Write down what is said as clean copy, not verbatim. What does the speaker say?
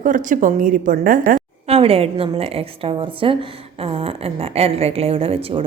കുറച്ച് പൊങ്ങിയിരിപ്പുണ്ട്. അവിടെയായിട്ട് നമ്മൾ എക്സ്ട്രാ കുറച്ച് എയർ ഡ്രൈ ക്ലേ കൂടെ വെച്ച് കൊടുക്കും.